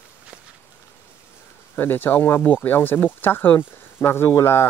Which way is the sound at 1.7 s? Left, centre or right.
Left.